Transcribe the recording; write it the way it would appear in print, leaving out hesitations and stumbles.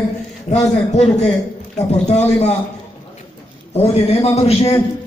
Razne poruke na portalima, ovdje nema mržnje.